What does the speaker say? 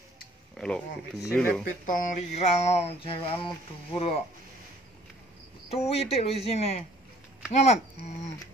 Lho, kidule lho. Isine 7 lirang kok jalukanmu dhuwur kok. Cuwitik lho isine. Nyaman.